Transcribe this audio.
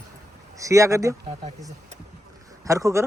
સિયા કરી દો. હરખું કરો.